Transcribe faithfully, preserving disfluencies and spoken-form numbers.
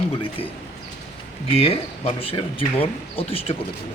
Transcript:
গুলিতে গিয়ে মানুষের জীবন অতিষ্ঠ করে তোলে।